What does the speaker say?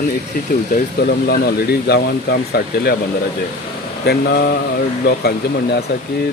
144 कलम लावन ऑलरेडी गांवान काम स्टार्ट केलें बंदराचें. तेन्ना लोकांचें म्हणणें आसा की.